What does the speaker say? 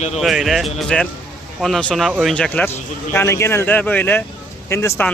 Böyle güzel. Ondan sonra oyuncaklar. Yani genelde böyle Hindistan.